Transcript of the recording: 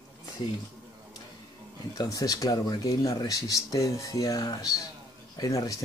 Sí. Entonces, claro, por aquí hay unas resistencias. Hay una resistencia.